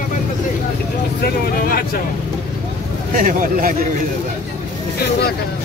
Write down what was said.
والله.